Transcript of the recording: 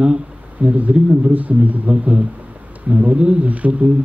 Неразривна връзка между двата народа, защото